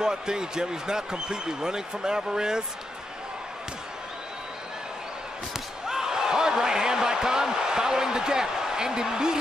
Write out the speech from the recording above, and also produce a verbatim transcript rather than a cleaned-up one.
Smart thing, Jim. He's not completely running from Alvarez. Hard right hand by Khan, following the jab, and immediately.